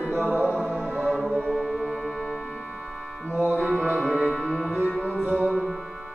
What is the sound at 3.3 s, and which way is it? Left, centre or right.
Music, right.